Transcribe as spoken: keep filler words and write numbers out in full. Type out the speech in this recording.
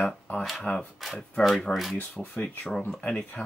I have a very, very useful feature on any camera.